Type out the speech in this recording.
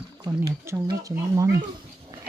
Còn nhà trong nó chỉ món món này.